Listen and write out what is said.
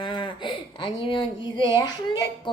아니면 이게 한 개.